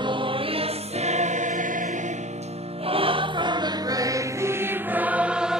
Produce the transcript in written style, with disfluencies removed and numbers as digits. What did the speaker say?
Glorious day, up from the grave he rose.